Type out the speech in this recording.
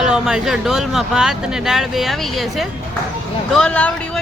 ચાલો, અમારે જો ડોલમાં ભાત અને દાળ બે આવી ગયા છે. ડોલ આવડી હોય.